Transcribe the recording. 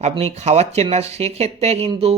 আপনি খাওয়াচ্ছেন না, সেক্ষেত্রে কিন্তু